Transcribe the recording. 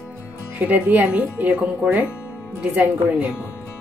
সেটা দিয়ে আমি এরকম করে ডিজাইন করে নেব।